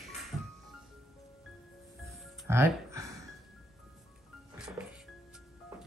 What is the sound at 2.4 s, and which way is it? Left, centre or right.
Music, centre.